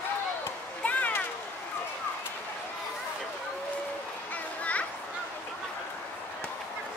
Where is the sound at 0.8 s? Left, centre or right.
Centre.